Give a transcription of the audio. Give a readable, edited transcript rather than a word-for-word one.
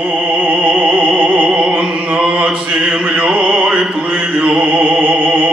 Он над землей плывет.